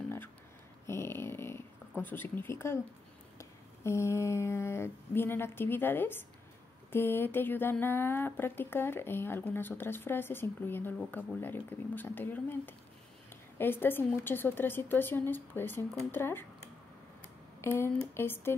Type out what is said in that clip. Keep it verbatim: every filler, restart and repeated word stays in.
Eh, con su significado. Eh, vienen actividades que te ayudan a practicar eh, algunas otras frases, incluyendo el vocabulario que vimos anteriormente. Estas y muchas otras situaciones puedes encontrar en este.